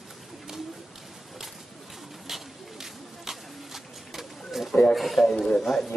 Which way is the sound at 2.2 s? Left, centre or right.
Centre.